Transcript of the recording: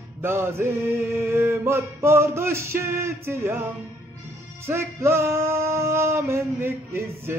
Da zimot por dushi ciliam, sek plamennik.